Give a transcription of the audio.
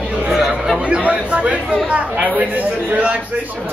I went into relaxation.